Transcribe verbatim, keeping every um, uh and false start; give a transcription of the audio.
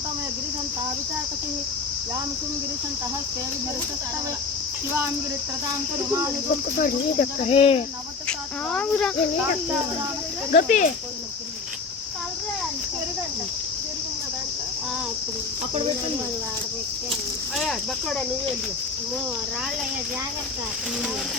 గిరిసంతావిచాకసి యామిషుం గిరిసంతహస్తే విభరిస్తవే శివాం గిరిత్రతాం కురుమాలికం. ఒక్కసారి నీ దగ్గరే. ఆగురా. గపి. అప్పుడు పెట్టింది. అయ్యా బక్కోడా, నువ్వేంటి? రాళ్ళయ్యా, జాగ్రత్త.